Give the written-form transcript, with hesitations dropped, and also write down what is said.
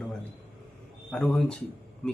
అని అనుభవించి. మీ.